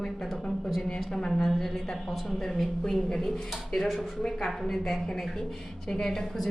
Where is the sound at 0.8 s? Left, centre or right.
Centre.